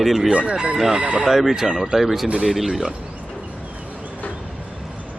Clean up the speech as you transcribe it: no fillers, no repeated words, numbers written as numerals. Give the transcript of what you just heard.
Aerial view ആണ്. Pattaya ബീച്ചാണ്. Pattaya ബീച്ചിന്റെ ഒരു ഏരിയൽ വ്യൂ ആണ്.